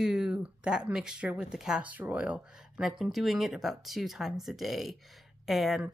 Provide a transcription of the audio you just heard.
To that mixture with the castor oil, and I've been doing it about 2 times a day, and